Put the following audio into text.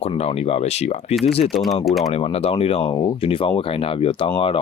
9000နီးပါးပဲရှိပါတယ်။ပြည်သူစစ်3900ထဲမှာ2400ကို uniform ဝတ်ခိုင်းထားပြီးတော့1500။